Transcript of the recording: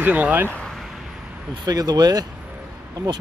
In line and figure the way. I must.